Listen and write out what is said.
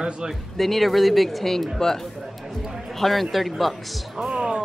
They need a really big tank, but 130 bucks. Oh.